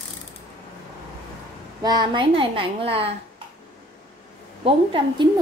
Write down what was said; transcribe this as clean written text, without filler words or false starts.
Và máy này nặng là 490.